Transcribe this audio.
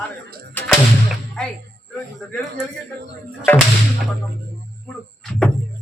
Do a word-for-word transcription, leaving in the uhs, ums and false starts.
ஏய். எனக்கு எனக்கு. குடு.